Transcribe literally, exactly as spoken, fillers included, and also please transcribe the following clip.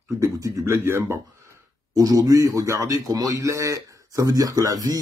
Toutes les boutiques du bled, il y a un banc. Aujourd'hui, regardez comment il est. Ça veut dire que la vie.